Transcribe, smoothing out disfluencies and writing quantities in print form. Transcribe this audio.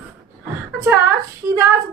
আচ্ছা, সিরাজ।